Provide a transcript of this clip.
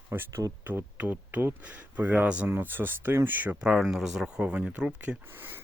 Ось тут, тут, тут, тут. Пов'язано це з тим, що правильно розраховані трубки.